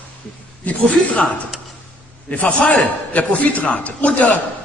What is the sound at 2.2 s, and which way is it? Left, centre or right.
Speech, left.